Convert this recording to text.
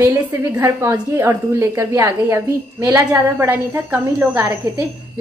मेले से भी घर पहुंच गई और दूध लेकर भी आ गई। अभी मेला ज्यादा बड़ा नहीं था, कम ही लोग आ रखे थे।